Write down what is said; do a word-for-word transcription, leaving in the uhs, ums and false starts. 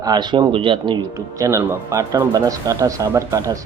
RCM ગુજરાતની YouTube ચેનલમાં. પાટણ, બનાસકાંઠા, સાબરકાંઠા.